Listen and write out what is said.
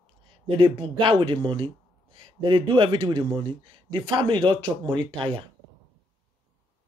Dem dey buga with the money. Dem dey do everything with the money. The family don chop money tire.